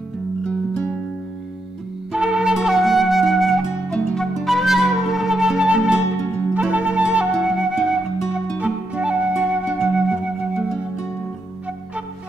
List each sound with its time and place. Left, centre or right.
2.1 s flute: centre
8.5 s music: centre